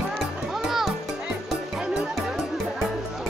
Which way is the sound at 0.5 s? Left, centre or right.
Centre.